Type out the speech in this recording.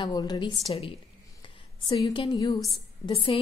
Already studied. So you can use the same.